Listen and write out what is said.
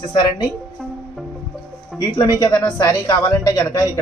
చేశారండి. వీటిలో మీకు ఏదైనా శారీ కావాలంటే కనుక ఇక్కడ.